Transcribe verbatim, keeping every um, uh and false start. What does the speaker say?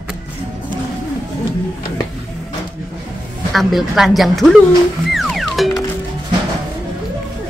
Ambil keranjang dulu.